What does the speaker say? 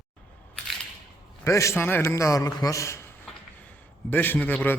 5 tane elimde ağırlık var. 5'ini de buraya.